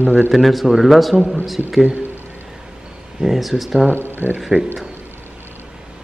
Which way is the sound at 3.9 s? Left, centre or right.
Left.